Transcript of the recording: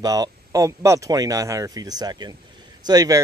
About 2,900 feet a second. So they vary.